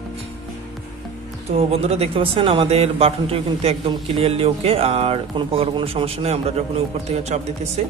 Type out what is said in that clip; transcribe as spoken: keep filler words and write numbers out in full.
তো বন্ধুরা দেখতে পাচ্ছেন আমাদের বাটনটিও কিন্তু একদম ক্লিয়ারলি ওকে, আর কোনো প্রকার কোনো সমস্যা নেই। আমরা যখন উপর থেকে চাপ দিতেছি।